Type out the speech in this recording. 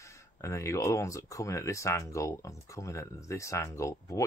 And then you've got other ones that come in at this angle and come in at this angle. But what